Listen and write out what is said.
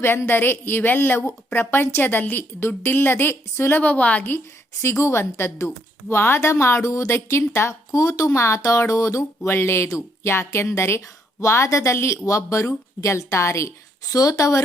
ವೆಂದರೆ ಇವೆಲ್ಲವೂ ಪ್ರಪಂಚದಲ್ಲಿ ದುಡ್ಡಿಲ್ಲದೆ ಸುಲಭವಾಗಿ ಸಿಗುವಂಥದ್ದು. ವಾದ ಮಾಡುವುದಕ್ಕಿಂತ ಕೂತು ಮಾತಾಡೋದು ಒಳ್ಳೆಯದು. ಯಾಕೆಂದರೆ ವಾದದಲ್ಲಿ ಒಬ್ಬರು ಗೆಲ್ತಾರೆ, ಸೋತವರು.